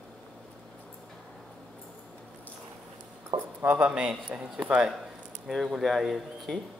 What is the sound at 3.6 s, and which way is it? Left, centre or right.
Speech, right.